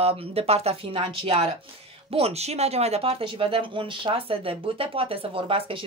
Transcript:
de partea financiară. Bun, și mergem mai departe și vedem un 6 de bâte, poate să vorbească și